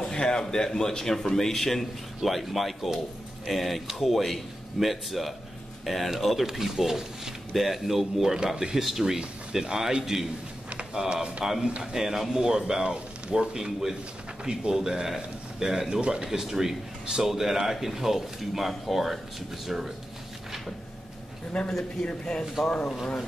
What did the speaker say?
Have that much information like Michael and Coy Metza and other people that know more about the history than I do. I'm more about working with people that know about the history so that I can help do my part to preserve it. Remember the Peter Pan bar over on